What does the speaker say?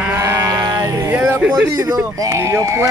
Ni él ha podido, ni yo puedo.